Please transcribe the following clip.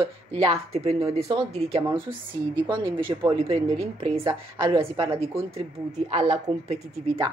Gli altri prendono dei soldi, li chiamano sussidi, quando invece poi li prende l'impresa, allora si parla di contributi alla competitività.